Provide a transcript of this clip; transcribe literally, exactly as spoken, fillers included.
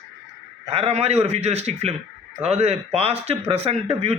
வேற மாதிரி ஒரு ஃபியூச்சரிஸ்டிக் ஃபிலிம். அதாவது past, present, future.